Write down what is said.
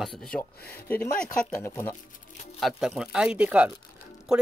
ますでしょ。それで前買ったね、この、あったこのアイデカール。これ。